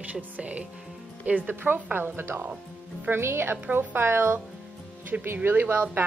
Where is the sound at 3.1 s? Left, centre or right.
Right.